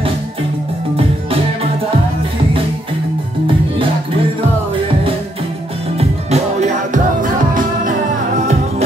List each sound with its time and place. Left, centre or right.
5.9 s music: right